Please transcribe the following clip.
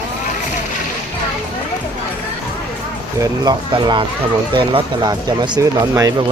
เดินเลาะตลาดครับผมเดินเลาะตลาดจะมาซื้อหนอนไหมแบบ